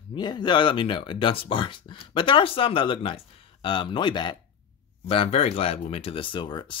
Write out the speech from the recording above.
Yeah, let me know. Dunsparce. But there are some that look nice. Noibat. But I'm very glad we went to the silver.